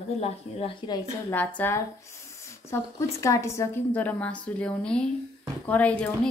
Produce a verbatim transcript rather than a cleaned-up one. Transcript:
राखी राखिरहेको छ। लाचार सब कुछ काटिसक्यौँ, तर मासु ल्याउने, कराई ल्याउने।